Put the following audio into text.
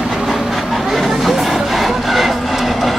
Alle bambini dove sono le bambine?